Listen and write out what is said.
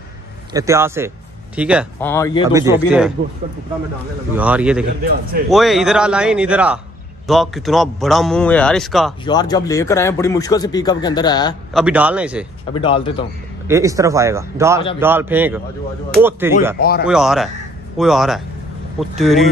एहतियात से, ठीक है। हाँ ये दोस्तों अभी ना एक गोश्त का टुकड़ा मैं डालने लगा। यार ये देखें, ओए इधर आ लाइन, इधर आ। तो कितना बड़ा मुंह है यार इसका। यार जब लेकर आए बड़ी मुश्किल से पिकअप के अंदर आया। अभी डालना इसे, अभी डाल देता हूँ। ये इस तरफ आएगा, डाल डाल फेंक। ओ तेरी का, ओए आ रहा है, ओए आ रहा है, ओ तेरी।